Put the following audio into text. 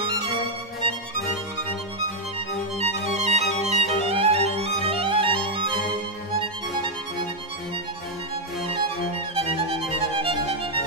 (no speech)